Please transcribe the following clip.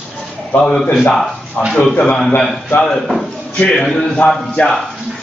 包又更大啊，就更麻烦。它的缺点呢就是它比较。